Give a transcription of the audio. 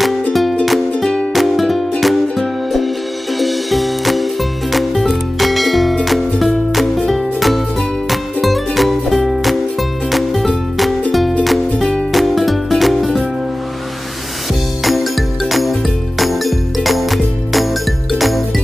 (no speech)